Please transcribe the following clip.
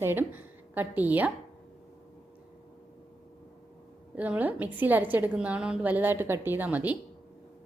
സൈഡും കട്ട് ചെയ്യുക. ഇത് നമ്മൾ മിക്സിയിൽ അരച്ചെടുക്കുന്നതുകൊണ്ട് വലുതായിട്ട് കട്ട് ചെയ്താൽ മതി.